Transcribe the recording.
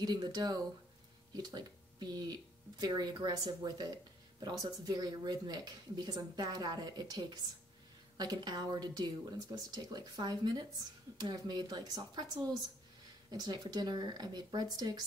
Kneading the dough, you have to like be very aggressive with it, but also it's very rhythmic, and because I'm bad at it, it takes like an hour to do when it's supposed to take like 5 minutes. And I've made like soft pretzels, and tonight for dinner I made breadsticks.